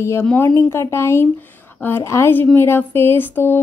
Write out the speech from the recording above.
है मॉर्निंग का टाइम और आज मेरा फेस तो।